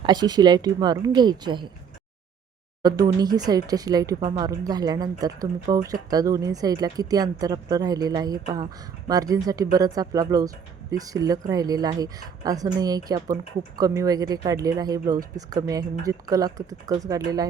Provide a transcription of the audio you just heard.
अशी शिलाई टीप मारून घ्यायची आहे. दोन्हीही साईडच्या शिलाई टिपा मारून झाल्यानंतर तुम्ही पाहू शकता दोन्ही साईडला किती अंतर आपलं राहिलेलं आहे. पहा, मार्जिनसाठी बरंच आपला ब्लाऊज पीस शिल्लक राहिलेला आहे. असं नाही आहे की आपण खूप कमी वगैरे काढलेलं आहे, ब्लाऊज पीस कमी आहे, म्हणजे जितकं लागतं तितकंच काढलेलं आहे.